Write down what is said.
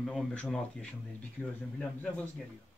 15-16 yaşındayız. Bir kilo üzüm falan bize vız geliyor.